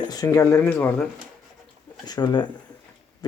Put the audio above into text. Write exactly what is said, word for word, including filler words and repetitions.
Süngerlerimiz vardı. Şöyle.